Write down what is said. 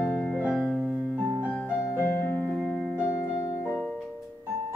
(no speech)